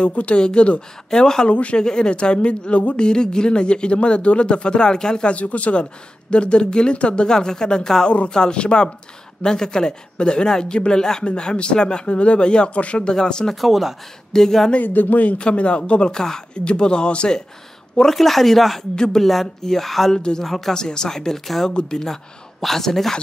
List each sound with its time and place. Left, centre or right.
0.0 s speech: left
1.5 s speech: left
5.3 s speech: left; by 13.6 s centre
13.6 s speech: centre
14.3 s speech: centre
14.8 s speech: left
15.3 s speech: left
17.9 s speech: centre
18.9 s speech: centre
19.2 s speech: centre
20.2 s speech: left
20.4 s speech: centre
20.7 s speech: centre